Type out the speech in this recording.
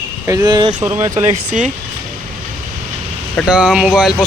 এই যে শোরুমে চলে এসেছি, এটা মোবাইল।